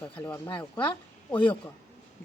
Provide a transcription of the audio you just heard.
খালি ওর মায়ও কয় ওইও কয়।